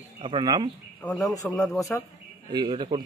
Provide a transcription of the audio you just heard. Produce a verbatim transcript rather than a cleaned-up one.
আপনার নাম? আমার নাম সোমনাথ বসাক। এই এটা কোন?